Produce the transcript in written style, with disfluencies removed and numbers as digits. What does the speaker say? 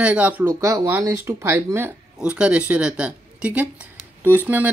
रहेगा आप लोग का 1:5 में उसका रेशियो रहता है, ठीक है। तो इसमें हमें।